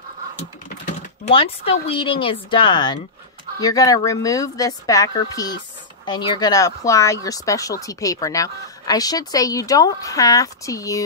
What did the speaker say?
Once the weeding is done, you're going to remove this backer piece and you're going to apply your specialty paper. Now, I should say you don't have to